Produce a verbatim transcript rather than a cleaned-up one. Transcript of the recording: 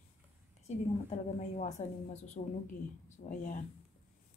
Kasi di naman talaga maiwasan yung masusunog eh. So, ayan.